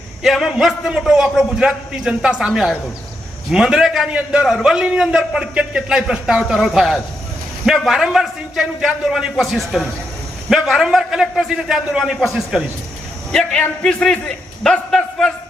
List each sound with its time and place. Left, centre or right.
0.2 s a man's voice: centre
4.1 s a man's voice: centre
13.3 s a man's voice: centre